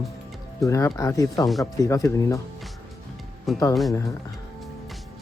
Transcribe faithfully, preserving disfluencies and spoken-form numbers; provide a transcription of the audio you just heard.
ดูนะครับ อาร์ สี่สิบสอง กับ สี่ เก้าสิบ ตรงนี้เนาะ มันต่อตรงไหนนะฮะ